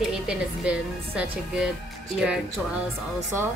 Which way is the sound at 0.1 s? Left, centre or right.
Centre.